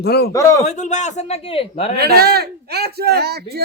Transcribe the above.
ধরো। মহিদুল ভাই আছেন নাকি? অ্যাকশন।